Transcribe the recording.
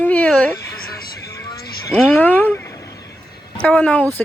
Милий. Ну, а вона.